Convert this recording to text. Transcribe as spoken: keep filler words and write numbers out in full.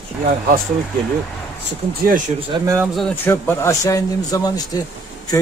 Yani hastalık geliyor. Sıkıntı yaşıyoruz. Hem meramızda da çöp var. Aşağı indiğimiz zaman işte köy